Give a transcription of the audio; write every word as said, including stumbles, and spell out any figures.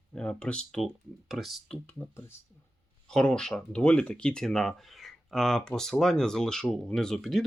Приступ, приступна, приступна. Хороша, доволі таки ціна. А посилання залишу внизу під відео.